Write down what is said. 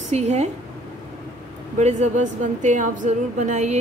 है, बड़े ज़बरदस्त बनते हैं, आप ज़रूर बनाइए।